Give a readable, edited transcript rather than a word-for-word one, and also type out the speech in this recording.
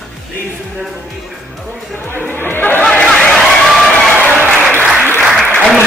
لا يلزمنا.